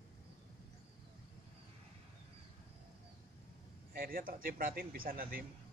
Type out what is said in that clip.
Airnya tak cipratin bisa nanti.